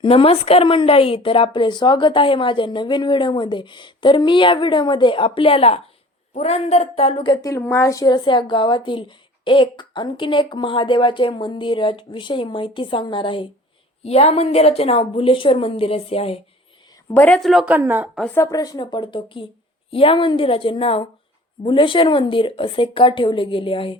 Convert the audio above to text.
नमस्कार मंडळी, तर आपले स्वागत आहे माझ्या नवीन व्हिडिओमध्ये. तर मी या व्हिडिओमध्ये आपल्याला पुरंदर तालुक्यातील माळशिरस या गावातील आणखीन एक महादेवाचे मंदिराविषयी माहिती सांगणार आहे. या मंदिराचे नाव भुलेश्वर मंदिर असे आहे. बऱ्याच लोकांना असा प्रश्न पडतो की या मंदिराचे नाव भुलेश्वर मंदिर असे का ठेवले गेले आहे?